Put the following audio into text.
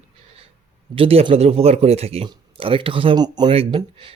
যদি আপনাদের উপকার করে থাকি। আরেকটা কথা মনে রাখবেন।